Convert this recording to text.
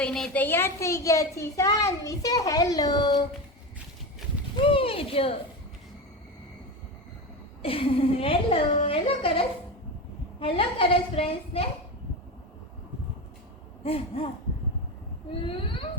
એને તૈયાર થઈ ગયા છીએ. સાનવી છે, હેલો. હે જો, હેલો હેલો કરસ, હેલો કરસ ફ્રેન્ડ્સ ને.